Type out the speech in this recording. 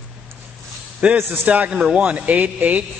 This is stock number 188.